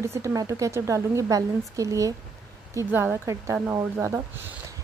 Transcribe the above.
थोड़ी सी tomato ketchup डालूँगी balance के लिए कि ज़्यादा खट्टा ना और ज़्यादा।